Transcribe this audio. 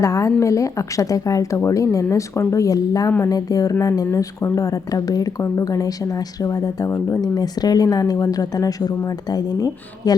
ಅದಾದಮೇಲೆ ಅಕ್ಷತೆ ಕಾಳು ತೊಗೊಳ್ಳಿ, ನೆನೆಸ್ಕೊಂಡು ಎಲ್ಲ ಮನೆ ದೇವ್ರನ್ನ ನೆನೆಸ್ಕೊಂಡು ಅವ್ರ ಹತ್ರ ಬೇಡಿಕೊಂಡು ಗಣೇಶನ ಆಶೀರ್ವಾದ ತಗೊಂಡು ನಿಮ್ಮ ಹೆಸ್ರೇಳಿ ನಾನು ಈ ಒಂದು ವ್ರತನ ಶುರು ಮಾಡ್ತಾಯಿದ್ದೀನಿ.